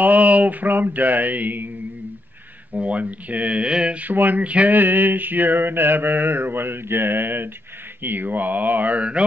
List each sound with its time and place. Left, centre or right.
0.0 s music: right
2.7 s speech: right
4.0 s music: right
4.7 s mantra: right
8.0 s music: right